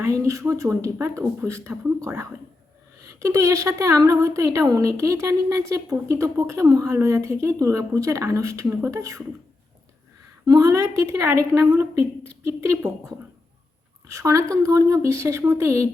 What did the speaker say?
কাহিনী সহ চণ্ডীপাঠ উপস্থাপন করা হয়। কিন্তু এর সাথে আমরা হয়তো এটা অনেকেই জানি না যে প্রকৃতপক্ষে মহালয়া থেকেই দুর্গাপূজার আনুষ্ঠানিকতা শুরু। মহালয়ার তিথির আরেক নাম হলো পিতৃপক্ষ। সনাতন ধর্মীয় বিশ্বাস মতে এই